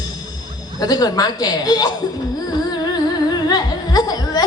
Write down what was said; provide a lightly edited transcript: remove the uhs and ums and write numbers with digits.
แล้วถ้าเกิดม้าแก่